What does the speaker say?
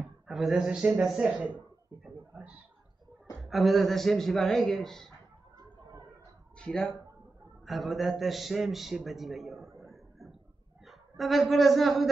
עבודת השם בשכל, בית המדרש. עבודת השם שברגש, תפילה. עבודת השם שבדמיון. אבל כל הזמן אנחנו